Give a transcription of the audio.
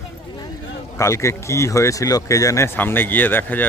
কালকে কি হয়েছিল কে জানে, সামনে গিয়ে দেখা যাবে।